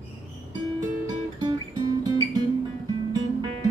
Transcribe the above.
(no speech)